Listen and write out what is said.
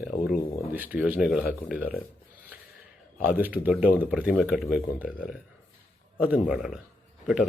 ಅವರು ಒಂದಿಷ್ಟು ಯೋಜನೆಗಳು ಹಾಕ್ಕೊಂಡಿದ್ದಾರೆ. ಆದಷ್ಟು ದೊಡ್ಡ ಒಂದು ಪ್ರತಿಮೆ ಕಟ್ಟಬೇಕು ಅಂತ ಇದ್ದಾರೆ. ಅದನ್ನು ಮಾಡೋಣ, ಬೆಟರ್.